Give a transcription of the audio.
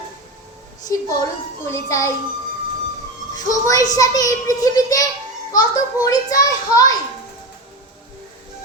সে বরফ গলে যায়। সময়ের সাথে এই পৃথিবীতে কত পরিচয় হয়।